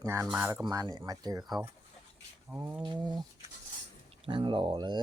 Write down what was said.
งานมาแล้วก็มาเนี่ยมาเจอเขา โอ้ นั่งหล่อเลย